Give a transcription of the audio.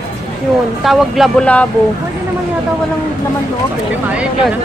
Yun, tawag labo-labo. Pwede naman yata walang laman loob eh. Yun.